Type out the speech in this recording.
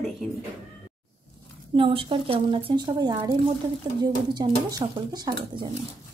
দেখে নিই। নমস্কার, কেমন আছেন সবাই? আর এই মধ্যবিত্ত গৃহবধূ চ্যানেলে সকলকে স্বাগত জানাই।